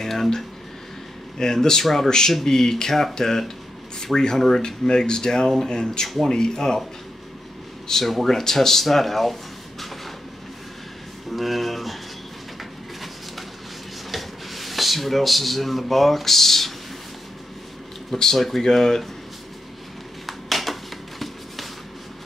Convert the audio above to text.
And this router should be capped at 300 megs down and 20 up. So we're going to test that out. And then see what else is in the box. Looks like we got